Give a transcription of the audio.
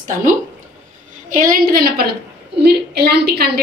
ఎలాంటిదైనా పర్లేదు, మీరు ఎలాంటి కంటెంట్.